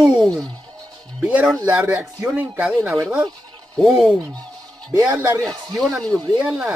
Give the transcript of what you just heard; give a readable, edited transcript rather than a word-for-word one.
¡Pum! ¿Vieron la reacción en cadena, verdad? ¡Pum! Vean la reacción, amigos, véanla.